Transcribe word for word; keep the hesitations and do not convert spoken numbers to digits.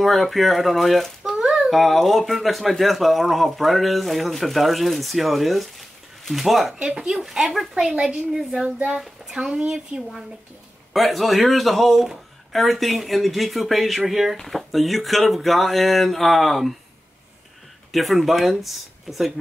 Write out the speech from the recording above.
Somewhere up here, I don't know yet. Uh, I will put it next to my desk, but I don't know how bright it is. I guess I have to put batteries in it to see how it is. But if you ever play Legend of Zelda, tell me if you want the game. Alright, so here's the whole everything in the Geek Fu page right here. Now you could have gotten um, different buttons. It's like.